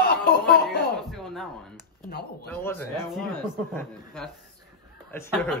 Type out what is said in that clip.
You're supposed to go on that one. No, No, it wasn't. Yeah, it was. That's yours.